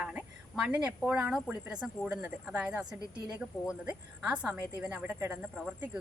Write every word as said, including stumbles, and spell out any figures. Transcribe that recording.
മണ്ണിന് എപ്പോഴാണോ പുളിപ്പരസം കൂടുന്നത്, അതായത് അസിഡിറ്റിയിലേക്ക് പോകുന്നത്, ആ സമയത്ത് ഇവൻ അവിടെ കിടന്ന് പ്രവർത്തിക്കുക.